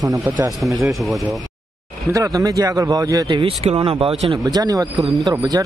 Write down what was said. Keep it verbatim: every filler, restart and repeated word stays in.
ને પચાસ તમે જોઈ શકો છો. મિત્રો, તમે જે આગળ ભાવ જોઈએ તે વીસ કિલોના ભાવ છે ને બજારની વાત કરું મિત્રો, બજાર.